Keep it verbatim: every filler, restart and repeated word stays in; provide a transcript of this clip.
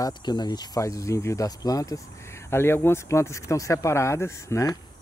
Que é onde a gente faz os envios das plantas. Ali algumas plantas que estão separadas, né?